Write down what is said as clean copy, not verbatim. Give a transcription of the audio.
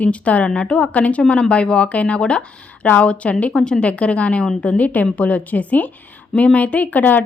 దించుతారు అన్నట్టు. అక్కడి నుంచి మనం బై వాక్ అయినా కూడా రావచ్చండి, కొంచెం దగ్గరగానే ఉంటుంది టెంపుల్ వచ్చేసి. మేమైతే ఇక్కడ.